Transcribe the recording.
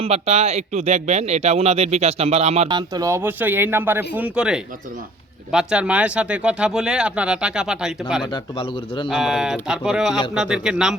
নাম্বারটা একটু দেখবেন, এটা ওনাদের বিকাশ নাম্বার। আমার তাহলে অবশ্যই এই নাম্বারে ফোন করে বাচ্চার মায়ের সাথে কথা বলে আপনারা টাকা পাঠাইতে পারেন। নাম্বারটা একটু ভালো করে ধরেন। তারপরেও আপনাদেরকে নাম্বার।